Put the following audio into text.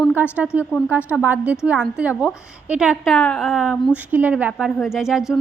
কোন কাজটা থুয়ে কোন কাজটা বাদ দিয়ে থুয়ে আনতে যাব, এটা একটা মুশকিলের ব্যাপার হয়ে যায়। যার জন্য।